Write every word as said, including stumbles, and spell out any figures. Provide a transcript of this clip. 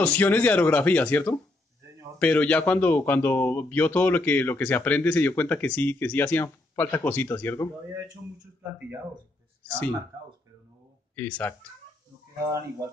Nociones de aerografía, ¿cierto? Sí, señor. Pero ya cuando, cuando vio todo lo que, lo que se aprende, se dio cuenta que sí, que sí hacían falta cositas, ¿cierto? Yo había hecho muchos plantillados, pues, quedaban Sí. marcados, pero no, Exacto. no quedaban igual.